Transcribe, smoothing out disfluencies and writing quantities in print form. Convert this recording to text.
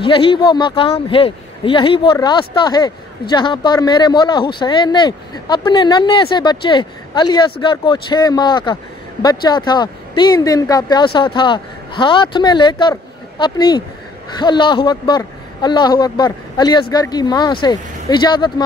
यही वो मकाम है, यही वो रास्ता है जहाँ पर मेरे मौला हुसैन ने अपने नन्हे से बच्चे अली असगर को, 6 माह का बच्चा था, 3 दिन का प्यासा था, हाथ में लेकर अपनी अल्लाह अकबर अल्लाह अकबर अली असगर की माँ से इजाज़त।